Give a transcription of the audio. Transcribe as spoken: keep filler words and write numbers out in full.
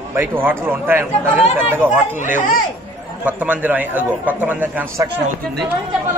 బయట హోటల్ ఉంటాయనుకుంటారు కానీ పెద్దగా హోటల్ లేవు. కొత్త మందిరం అయి- అదిగో కొత్త మందిరం కన్స్ట్రక్షన్ అవుతుంది.